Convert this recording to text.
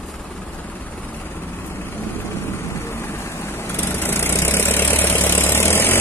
(no speech)